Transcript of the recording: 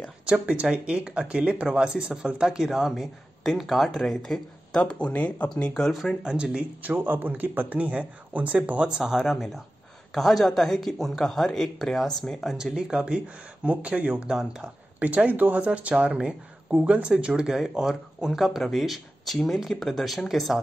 जब पिचाई एक अकेले प्रवासी सफलता की राह में दिन काट रहे थे, तब उन्हें अपनी गर्लफ्रेंड अंजलि, जो अब उनकी पत्नी है, उनसे बहुत सहारा मिला। कहा जाता है कि उनका हर एक प्रयास में अंजलि का भी मुख्य योगदान था। पिचाई 2004 में गूगल से जुड़ गए और उनका प्रवेश जीमेल के प्रदर्शन के साथ।